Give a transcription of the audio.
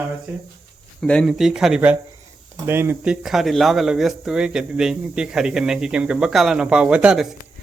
આવે છે દહીંની તીખારી ભાઈ. દહીંની તીખારી લાવેલો વસ્તુ હોય કે દહીંની તીખારી કરી નાખી, કેમ કે બકાલાનો ભાવ વધારે છે.